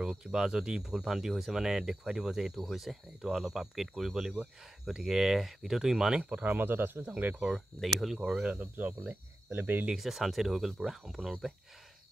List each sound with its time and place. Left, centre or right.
0.0 s speech: centre
6.4 s speech: right
7.1 s speech: right
7.8 s speech: centre
8.2 s speech: centre
8.5 s speech: right
9.9 s speech: centre